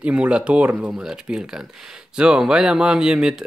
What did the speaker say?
Emulatoren, wo man das spielen kann. So, und weiter machen wir mit